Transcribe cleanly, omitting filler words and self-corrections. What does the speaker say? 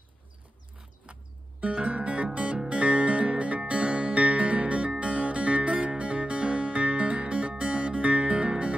(no speech)